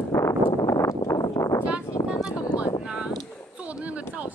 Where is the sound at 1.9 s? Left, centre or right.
Left.